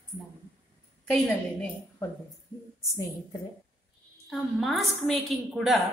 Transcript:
ನಾನು ಕೈನಲ್ಲೇ ಹೊಲಿದಿದ್ದೀನಿ ಸ್ನೇಹಿತರೆ. Mask making ಕೂಡ.